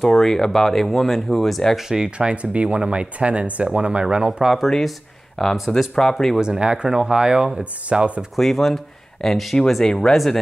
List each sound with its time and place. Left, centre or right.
0.0 s speech: centre
1.8 s speech: centre
2.0 s speech: right
4.6 s speech: centre
6.4 s speech: centre
8.4 s speech: centre